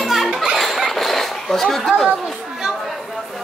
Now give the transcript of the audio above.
Başka yok değil mi?